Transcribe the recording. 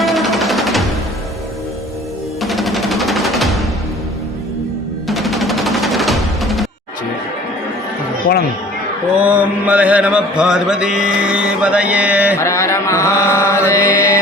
போலாங்க. ஓம் மதஹ நம பார்வதி பதையே. ஹர ஹர மகாதேவ.